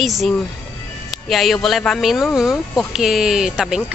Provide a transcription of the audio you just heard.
E aí eu vou levar menos um, porque tá bem caro.